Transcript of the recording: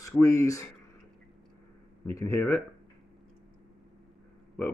Squeeze, you can hear it. A little